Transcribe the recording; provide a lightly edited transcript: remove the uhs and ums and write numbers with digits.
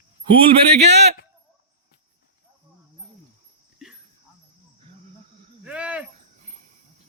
ফুল বেড়ে গে।